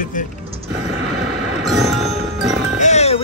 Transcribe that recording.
Yeah.